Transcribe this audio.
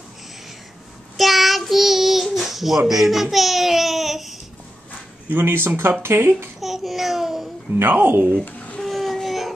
Daddy. What, baby? You gonna eat some cupcake? No. No.